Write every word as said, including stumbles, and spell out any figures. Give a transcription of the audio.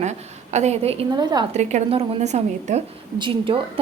അതായത് ഇന്നലെ രാത്രി കിടന്നുറങ്ങുന്ന സമയത്ത് ജിൻഡോ.